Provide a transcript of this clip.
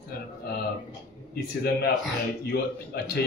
Sir, इस season में आपने युवा अच्छे।